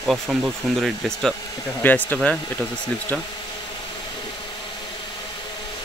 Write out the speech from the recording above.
অসম্ভব সুন্দর এই ড্রেসটা। প্রাইসটা ভাইয়া, এটা হচ্ছে স্লিভসটা।